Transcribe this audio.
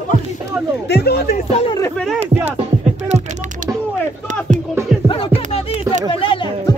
¿De dónde salen referencias? Espero que no puntúes toda su inconsciencia. ¿Pero qué me dices, Pelele?